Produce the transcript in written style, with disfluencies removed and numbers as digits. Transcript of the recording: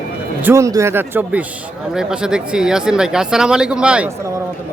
June 2024। আমরা এই পাশে দেখছি ইয়াসিন ভাইকে। আসসালামু আলাইকুম ভাই।